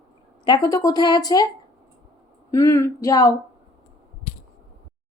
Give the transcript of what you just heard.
দেখো তো কোথায় আছে। হুম, যাও।